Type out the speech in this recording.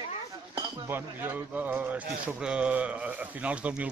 Bueno, jo estic sobre a finals del